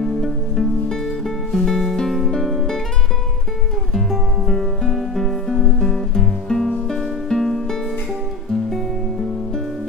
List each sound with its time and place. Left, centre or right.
0.0 s music: centre
3.9 s music: centre